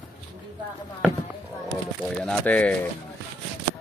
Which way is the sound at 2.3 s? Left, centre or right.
Centre.